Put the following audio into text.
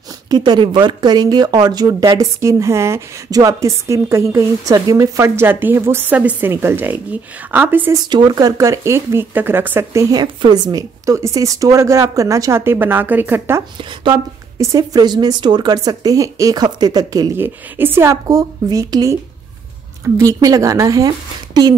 की तरह वर्क करेंगे और जो डेड स्किन है, जो आपकी स्किन कहीं कहीं सर्दियों में फट जाती है, वो सब इससे निकल जाएगी। आप इसे स्टोर कर कर एक वीक तक रख सकते हैं फ्रिज में। तो इसे स्टोर अगर आप करना चाहते हैं बनाकर इकट्ठा, तो आप इसे फ्रिज में स्टोर कर सकते हैं एक हफ्ते तक के लिए। इसे आपको वीक में लगाना है 3।